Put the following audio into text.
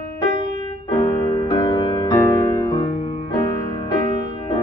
(no speech)